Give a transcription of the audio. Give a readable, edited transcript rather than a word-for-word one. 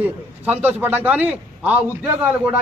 సంతోషపడ్డాం. కానీ ఆ ఉద్యోగాలు కూడా.